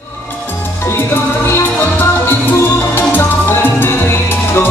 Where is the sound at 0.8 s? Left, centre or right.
Left.